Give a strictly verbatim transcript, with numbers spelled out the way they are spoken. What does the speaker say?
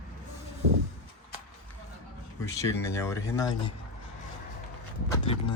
Ущільнення оригінальні. Потрібно.